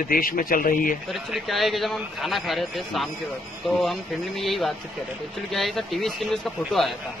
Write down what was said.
देश में चल रही है। सर एक्चुअली क्या है कि जब हम खाना खा रहे थे शाम के वक्त तो हम फैमिली में यही बातचीत कर रहे थे। एक्चुअली क्या है sir, TV screen में उसका फोटो आया था।